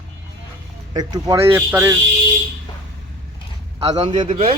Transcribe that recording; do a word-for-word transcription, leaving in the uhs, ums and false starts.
একটু পরেই ইফতারের আজান দিয়ে দেবে।